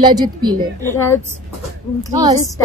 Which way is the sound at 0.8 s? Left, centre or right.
Centre.